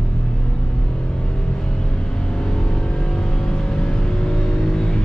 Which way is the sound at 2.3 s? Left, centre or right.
Left.